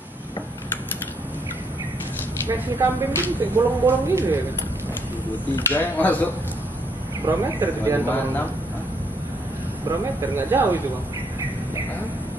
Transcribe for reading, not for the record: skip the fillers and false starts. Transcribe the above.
Messi kambing itu kayak bolong-bolong gitu ya kan? 23 yang masuk. Berapa meter itu dihantam? 56. Berapa meter? Nggak jauh itu, Bang.